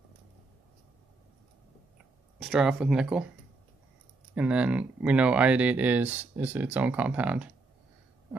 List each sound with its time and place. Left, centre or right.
2.4 s speech: centre
4.4 s speech: centre